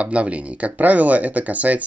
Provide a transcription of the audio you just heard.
Обновлений. Как правило, это касается